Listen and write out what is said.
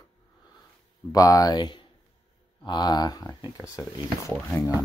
by, I think I said 84. Hang on.